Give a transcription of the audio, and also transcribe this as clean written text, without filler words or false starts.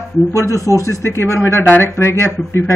ऊपर जो सोर्सेज थे केवल मेरा डायरेक्ट रह गया 55।